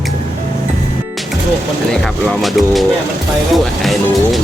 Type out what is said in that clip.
อันนี้ครับเรามาดู ไอ้หนู